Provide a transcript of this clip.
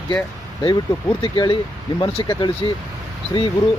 ಬಗ್ಗೆ ದಯವಿಟ್ಟು ಪೂರ್ತಿ ಕೇಳಿ, ನಿಮ್ಮ ಮನಸ್ಸಿಗೆ ತಿಳಿಸಿ. ಶ್ರೀ ಗುರು.